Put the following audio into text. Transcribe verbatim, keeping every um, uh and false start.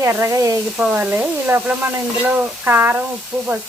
ఎర్రగా వేగిపోవాలి. ఈ లోపల మనం ఇందులో కారం, ఉప్పు, పసుపు.